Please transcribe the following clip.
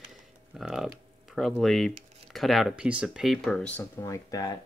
Probably cut out a piece of paper or something like that.